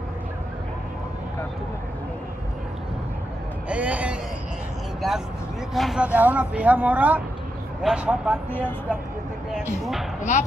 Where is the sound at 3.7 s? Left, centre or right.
Centre.